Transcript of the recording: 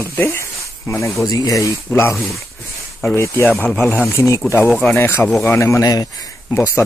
মানে গজি এই ক'লা হৈ গ'ল। আৰু এতিয়া ভাল ভাল ধানখিনি কুটাবৰ কাৰণে, খাবৰ কাৰণে মানে বস্তাত।